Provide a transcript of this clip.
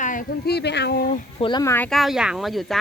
คุณพี่ไปเอาผลไม้9อย่างมาอยู่จ้า